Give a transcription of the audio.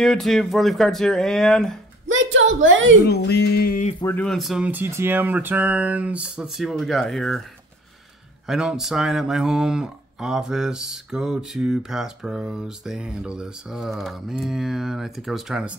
YouTube, Four Leaf Cards here, and Little Leaf. Little Leaf. We're doing some TTM returns. Let's see what we got here. I don't sign at my home office. Go to Pass Pros. They handle this. Oh, man. I think I was trying to